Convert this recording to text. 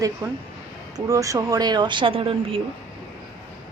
দেখুন পুরো শহরের অসাধারণ ভিউ।